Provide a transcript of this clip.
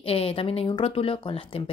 También hay un rótulo con las temperaturas.